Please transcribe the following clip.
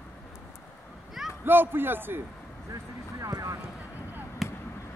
Lopen, Jesse. 16 is voor jou, Jacob.